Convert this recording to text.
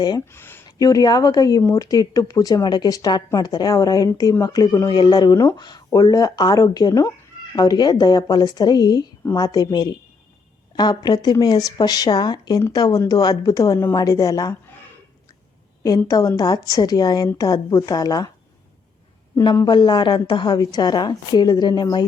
ಇವ್ರು ಯಾವಾಗ ಈ ಮೂರ್ತಿ ಇಟ್ಟು ಪೂಜೆ ಮಾಡೋಕ್ಕೆ ಸ್ಟಾರ್ಟ್ ಮಾಡ್ತಾರೆ, ಅವರ ಹೆಂಡತಿ ಮಕ್ಳಿಗೂ ಎಲ್ಲರಿಗೂ ಒಳ್ಳೆಯ ಆರೋಗ್ಯನೂ ಅವರಿಗೆ ದಯಪಾಲಿಸ್ತಾರೆ ಈ ಮಾತೆ ಮೇರಿ. ಆ ಪ್ರತಿಮೆಯ ಸ್ಪರ್ಶ ಎಂಥ ಒಂದು ಅದ್ಭುತವನ್ನು ಮಾಡಿದೆ ಅಲ್ಲ, ಎಂಥ ಒಂದು ಆಶ್ಚರ್ಯ, ಎಂಥ ಅದ್ಭುತ ಅಲ್ಲ. ನಂಬಲಾರಂತಹ ವಿಚಾರ, ಕೇಳಿದ್ರೇ ಮೈ.